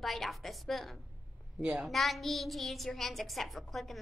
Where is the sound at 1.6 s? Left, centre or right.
Centre.